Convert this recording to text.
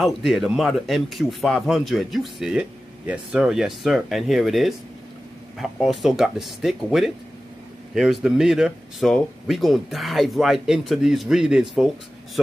Out there, the model MQ500, you see it. Yes, sir, yes, sir. And here it is. I also got the stick with it. Here's the meter. So we gonna dive right into these readings, folks.